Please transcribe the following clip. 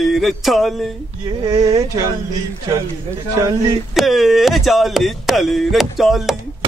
रे चाली, ये चली चली रे चली, ए चाली चली रे चाली।